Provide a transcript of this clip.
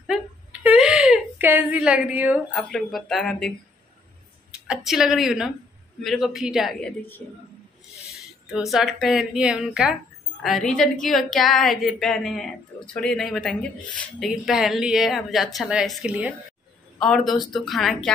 कैसी लग रही हो आप लोग बताना। देखो अच्छी लग रही हो ना, मेरे को फीट आ गया देखिए। तो शर्ट पहन लिए उनका, रीजन की क्या है जो पहने हैं तो छोड़िए नहीं बताएंगे, लेकिन पहन लिए, मुझे अच्छा लगा इसके लिए। और दोस्तों खाना क्या।